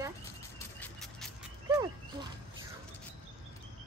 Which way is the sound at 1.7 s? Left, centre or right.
Centre.